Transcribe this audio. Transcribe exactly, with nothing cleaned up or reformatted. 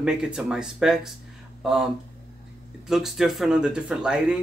Make it to my specs. Um, it looks different under different lighting.